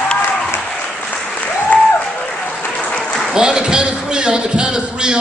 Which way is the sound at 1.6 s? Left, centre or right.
Left.